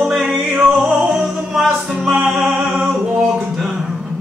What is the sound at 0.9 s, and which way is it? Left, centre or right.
Music, centre.